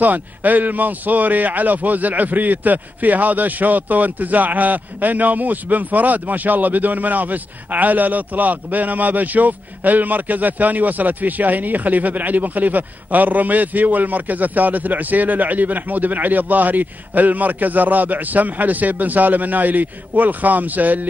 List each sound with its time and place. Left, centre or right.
0.0 s a man's voice: right